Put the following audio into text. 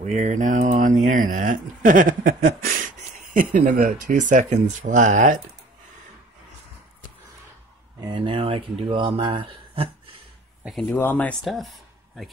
We are now on the internet in about 2 seconds flat. And now I can do all my stuff.